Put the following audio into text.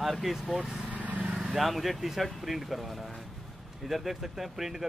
RK sports, जहाँ मुझे T shirt print करवाना है। इधर देख सकते हैं प्रिंट।